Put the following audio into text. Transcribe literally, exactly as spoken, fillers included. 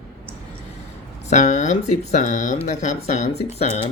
สามสิบสามนะครับสามสิบสาม